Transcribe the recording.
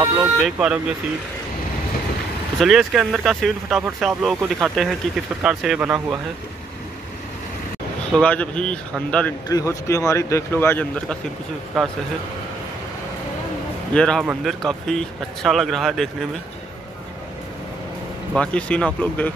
आप लोग देख पा रहे होंगे सीन। तो चलिए इसके अंदर का सीन फटाफट से आप लोगों को दिखाते हैं कि किस प्रकार से ये बना हुआ है। तो गाइस अभी अंदर एंट्री हो चुकी है हमारी। देख लो गाइस अंदर का सीन कुछ इस प्रकार से है। ये रहा मंदिर, काफ़ी अच्छा लग रहा है देखने में। बाकी सीन आप लोग देख।